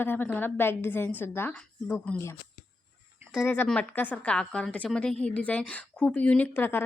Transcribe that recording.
तुम्हाला बॅक डिझाईनसुद्धा बघून घ्या. तर त्याचा मटकासारखा आकार आणि त्याच्यामध्ये ही डिझाईन खूप युनिक प्रकार.